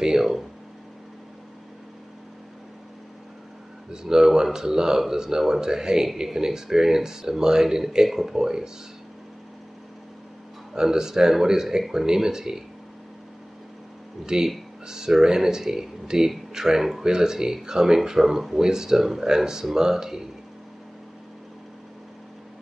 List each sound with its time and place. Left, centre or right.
0.0 s speech: centre
3.9 s speech: centre
10.7 s speech: centre
14.2 s speech: centre